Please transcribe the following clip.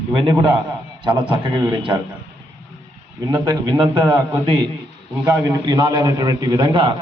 ఇవన్నీ కూడా చాలా చక్కగా వివరించారు. విన్నంత కొద్దీ ఇంకా వినాలి అనేటువంటి విధంగా.